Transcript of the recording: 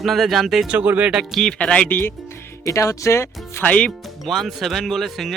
আপনাদের জানতে ইচ্ছে করবে এটা কি ভ্যারাইটি। এটা হচ্ছে 517 বলে।